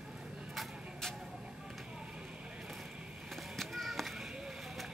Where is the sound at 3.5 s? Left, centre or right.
Centre.